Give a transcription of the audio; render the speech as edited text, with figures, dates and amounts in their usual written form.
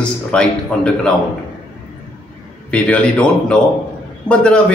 Right on the ground? We really don't know, but there are